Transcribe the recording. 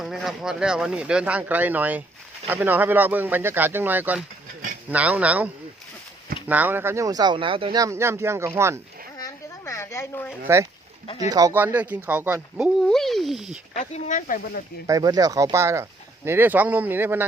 นะครับฮอดแล้ววันนี้เดินทางไกลหน่อยครับพี่น้องครับไปรอเบิ่งบรรยากาศจังหน่อยก่อน หนาวหนาว หนาวนะครับยามมื้อเช้าหนาวแต่ย่ำเที่ยงก็ฮ้อน อาหารอยู่ทั้งหน้ายายหน่วย ใส่กินข้าวก่อนเด้อกินข้าวก่อนบุ้ย เอาทีมงานไปเบิดและติ ไปเบิดแล้วเขาป้าแล้วนี่ได้สองหนุ่มนี่ได้พนัก